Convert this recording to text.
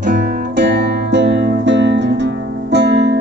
(no speech)